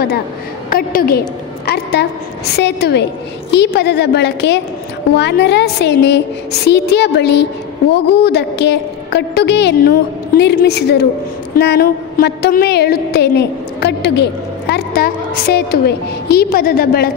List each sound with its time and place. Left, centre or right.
0.7 s a woman's voice: left